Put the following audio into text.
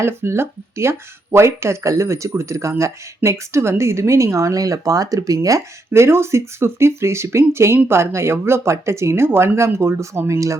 மேலே ஃபுல்லாக குட்டியாக ஒயிட் கலர் கல் வச்சு கொடுத்துருக்காங்க. நெக்ஸ்ட் வந்து இதுவுமே நீங்கள் ஆன்லைனில் பார்த்துருப்பீங்க. வெறும் 650 free shipping. Chain பாருங்கள், எவ்வளோ பட்டை chain, 1 gram gold ஃபார்மிங்கில்.